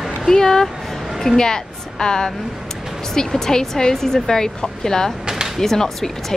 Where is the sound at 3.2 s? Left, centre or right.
Centre.